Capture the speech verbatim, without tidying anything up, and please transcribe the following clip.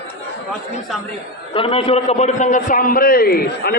कलमेश्वर कबड्डी संघ सांबरे आणि.